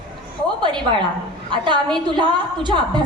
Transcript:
हो परिबाळा, आता आम्ही तुला तुझ्या अभ्यास.